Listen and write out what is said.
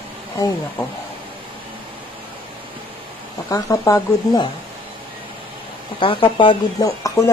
Ay, nako. Nakakapagod na. Nakakapagod ng ako.